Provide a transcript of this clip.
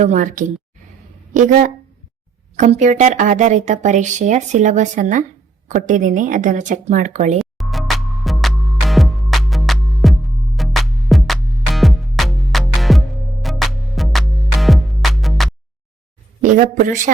Marking. ಈಗ computer ಆಧಾರಿತ ಪರೀಕ್ಷೆಯ ಸಿಲೆಬಸ್ ಅನ್ನ ಕೊಟ್ಟಿದ್ದೀನಿ, ಅದನ್ನು ಚೆಕ್ ಮಾಡ್ಕೊಳ್ಳಿ. ಈಗ ಪುರುಷ.